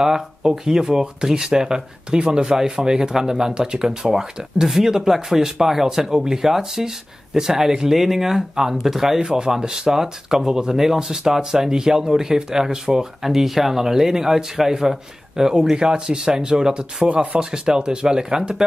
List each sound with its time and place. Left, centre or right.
0.0 s speech: centre
9.2 s speech: right
15.7 s speech: right
17.1 s speech: right
17.4 s speech: right